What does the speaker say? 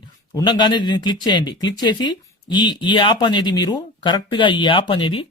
ఉండంగానే దీన్ని క్లిక్ చేయండి. క్లిక్ చేసి ఈ యాప్ అనేది మీరు కరెక్ట్ గా ఈ యాప్ అనేది